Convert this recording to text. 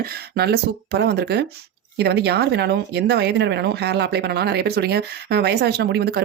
நல்ல சூப்பராக வந்திருக்கு. இதை வந்து யார் வேணாலும், எந்த வயதினர் வேணாலும் ஹேரில் அப்ளை பண்ணலாம். நிறைய பேர் சொல்றீங்க, வயசாயிடுச்சுன்னா முடி வந்து.